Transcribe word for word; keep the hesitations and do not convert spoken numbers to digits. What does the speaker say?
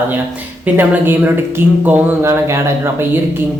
പറഞ്ഞുതരാം. പിന്നെ നമ്മളെ ഗെയിമിലോട്ട് കിങ് കോങ്ങും കാണാൻ ആഡായിട്ടുണ്ട്. അപ്പോൾ ഈ ഒരു കിങ്.